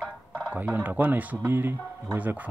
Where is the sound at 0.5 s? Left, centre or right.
Right.